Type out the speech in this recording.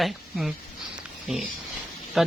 นี่